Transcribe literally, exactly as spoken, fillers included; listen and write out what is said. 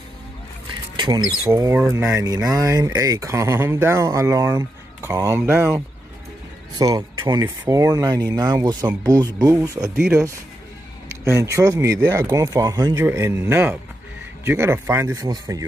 twenty-four ninety-nine. Hey, calm down, alarm. Calm down. So twenty-four ninety-nine with some Boost Boost Adidas. And trust me, they are going for a hundred and up. You gotta find this ones for you.